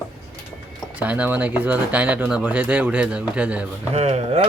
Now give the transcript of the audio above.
China মানে কিছু আছে, টাইনা টোনা বসাই দেয়, উঠে যায়, উঠে যায় আবার। হ্যাঁ।